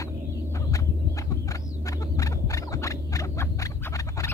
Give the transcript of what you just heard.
(no speech)